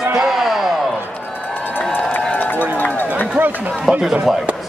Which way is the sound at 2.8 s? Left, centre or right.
Left.